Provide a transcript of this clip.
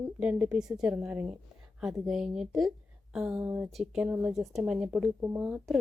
2 piece ചെറുനാരങ്ങ. അത് കഴിഞ്ഞിട്ട് ചിക്കൻ ഒന്ന് ജസ്റ്റ് മഞ്ഞൾപ്പൊടി ഉപ്പ് മാത്രം.